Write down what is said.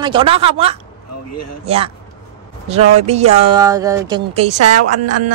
Ở chỗ đó không á. Ồ, vậy hả? Dạ. Rồi bây giờ chừng kỳ sau anh.